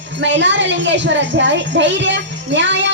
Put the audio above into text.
ಮೈಲಾರಲಿಂಗೇಶ್ವರ ಧೈರ್ಯ, ನ್ಯಾಯ.